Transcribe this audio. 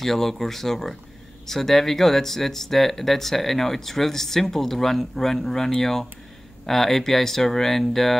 Your local server. So there we go. That's you know, it's really simple to run your API server, and.